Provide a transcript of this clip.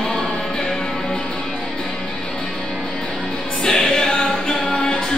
Stay out night.